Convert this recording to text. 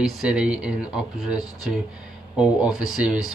City in opposition to all of the series'